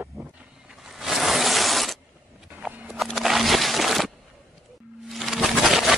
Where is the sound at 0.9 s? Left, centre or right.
Centre.